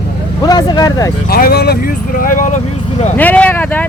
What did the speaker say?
Burası kardeş. Ayvalık 100 lira, Ayvalık 100 lira. Nereye kadar?